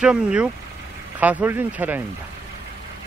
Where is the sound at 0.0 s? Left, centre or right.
Centre.